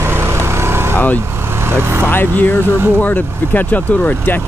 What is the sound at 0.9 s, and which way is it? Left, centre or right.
Speech, left.